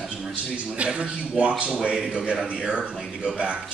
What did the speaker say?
When we're in cities, whenever he walks away to go get on the airplane to go back.